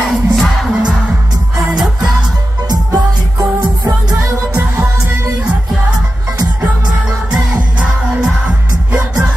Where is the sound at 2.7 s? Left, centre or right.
Right.